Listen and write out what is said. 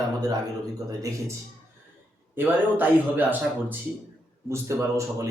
আমাদের আগের অভিজ্ঞতায় দেখেছি। এবারেও তাই হবে আশা করছি, বুঝতে পারবো সকলে।